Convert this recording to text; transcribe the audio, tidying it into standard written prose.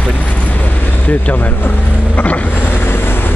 C'est éternel.